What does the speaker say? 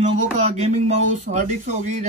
Lenovo का gaming mouse, hard disk होगी।